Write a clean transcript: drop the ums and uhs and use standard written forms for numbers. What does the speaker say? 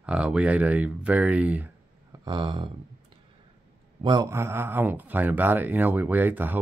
We ate a very, well, I won't complain about it. You know, we ate the